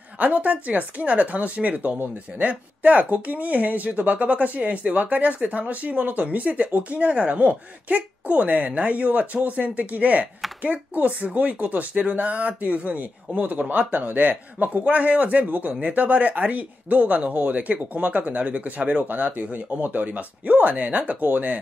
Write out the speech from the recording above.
あのタッチが好きなら楽しめると思うんですよね。小気味いい編集とバカバカしい演出で分かりやすくて楽しいものと見せておきながらも、結構ね、内容は挑戦的で、結構すごいことしてるなーっていう風に思うところもあったので、まあ、ここら辺は全部僕のネタバレあり動画の方で結構細かくなるべく喋ろうかなという風に思っております。要はね、なんかこうね、